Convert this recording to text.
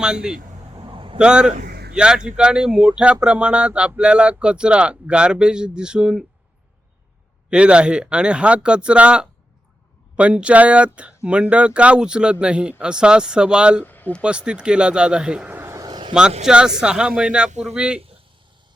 मारली तर या ठिकाणी मोठ्या प्रमाणात आपल्याला कचरा, गार्बेज दिसून येत आहे आणि हा कचरा पंचायत मंडळ का उचलत नाही असा सवाल उपस्थित केला जात आहे. मागच्या 6 महिन्यापूर्वी.